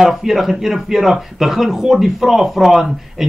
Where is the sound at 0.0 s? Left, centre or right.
Centre.